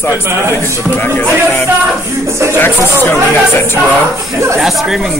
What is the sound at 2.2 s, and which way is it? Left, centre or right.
Speech, right.